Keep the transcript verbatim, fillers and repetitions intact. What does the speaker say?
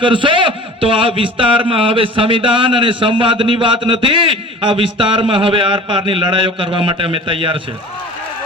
કરશો તો આ વિસ્તારમાં હવે સંવિધાન અને સંવાદની વાત નથી, આ વિસ્તારમાં હવે આરપારની લડાઈઓ કરવા માટે અમે તૈયાર છે.